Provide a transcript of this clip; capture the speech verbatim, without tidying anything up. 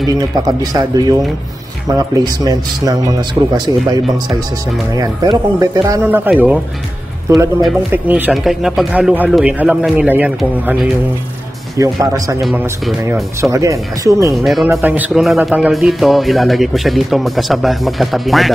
Hindi nyo pa kabisado yung mga placements ng mga screw kasi iba-ibang sizes ng mga yan. Pero kung veterano na kayo, tulad ng mga ibang technician, kahit na paghalo-haluin, alam na nila yan kung ano yung yung para saan yung mga screw na yon. So again, assuming meron na tayong screw na natanggal dito, ilalagay ko siya dito magkasaba, magkatabi na.